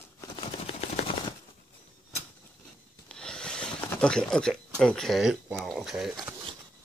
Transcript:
Okay, wow, okay.